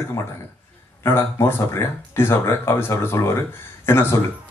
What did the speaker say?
இருக்க மாட்டாங்க. என்னடா மோர் சாப்பிட்றியா, டீ சாப்பிட்ற, காஃபி சாப்பிட்ற சொல்லுவார். என்ன சொல்லு.